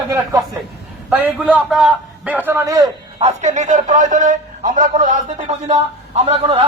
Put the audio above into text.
করছে। তাই এগুলো আমরা বিবেচনা নিয়ে আজকে নিজের প্রয়োজনে আমরা কোনো রাজনীতি বুঝি না, আমরা কোনো।